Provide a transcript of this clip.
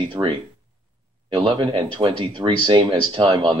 3. 11 and 23 same as time on.